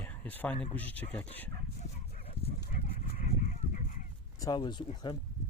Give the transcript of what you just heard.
Jest fajny guziczek jakiś. Cały z uchem.